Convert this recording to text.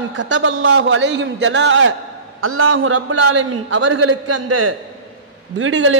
கதபல்லாஹு அலைஹிம் ஜலா, அல்லாஹு ரப்புல் ஆலமீன் அவர்களுக்கு அந்த வீடுகளில்.